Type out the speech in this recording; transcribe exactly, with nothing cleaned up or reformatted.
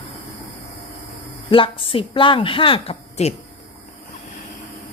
หลักสิบล่างห้ากับเจ็ด